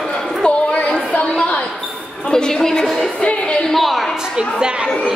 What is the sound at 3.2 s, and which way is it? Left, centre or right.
Music, left.